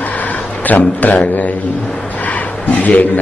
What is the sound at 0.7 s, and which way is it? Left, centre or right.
Speech, left.